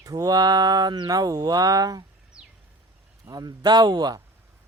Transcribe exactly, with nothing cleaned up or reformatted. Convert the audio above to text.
आठवा, नववा आणि दहावा.